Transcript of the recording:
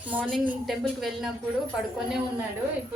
Morning టెంపుల్కి వెళ్ళినప్పుడు పడుకొనే ఉన్నాడు. ఇప్పుడు.